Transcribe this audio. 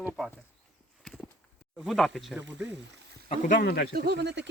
Лопати. Вода тече. Для води. А куди вона далі тече? Того вони такі.